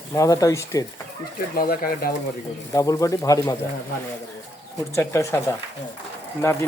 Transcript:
মাজাটা straight. Straight মাজা কাকে ডাবল বডি করে। ডাবল বডি, ভারী মাজা। হ্যাঁ, ভারী মাজা। ফুট চারটা সাদা। হ্যাঁ। নাভি।